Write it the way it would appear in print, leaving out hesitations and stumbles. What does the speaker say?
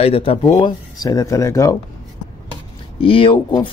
Saída tá boa, saída tá legal. E eu confesso.